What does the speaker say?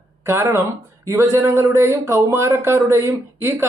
കാരണം യുവജനങ്ങളുടെയും കൗമാരക്കാരുടെയും ഈ